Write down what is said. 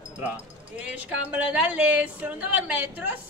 Ra. E scammala dall'estero, non ti permettere.